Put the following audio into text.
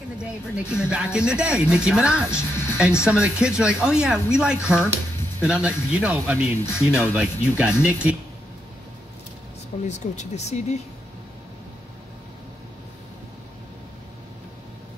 In the day for Nicki Minaj. Back in the day, Nicki Minaj. And some of the kids were like, oh yeah, we like her. And I'm like, you know, I mean, you know, like you got Nicki. So let's go to the CD.